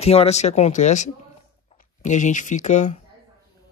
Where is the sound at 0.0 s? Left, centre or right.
Centre.